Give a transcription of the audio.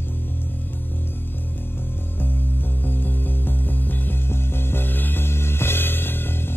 (no speech)